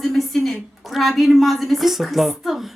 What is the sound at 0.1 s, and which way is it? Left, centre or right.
A woman's voice, centre.